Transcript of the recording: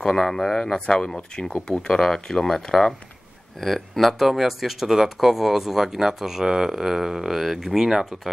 Wykonane na całym odcinku 1,5 kilometra. Natomiast jeszcze dodatkowo z uwagi na to, że gmina tutaj